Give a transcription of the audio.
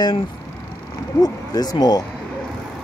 And whoop, there's more.